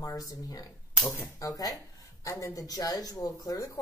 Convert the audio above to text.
Marsden hearing. Okay. Okay? And then the judge will clear the court.